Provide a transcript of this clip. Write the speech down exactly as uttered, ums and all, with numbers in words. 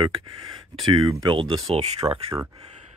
Oak to build this little structure.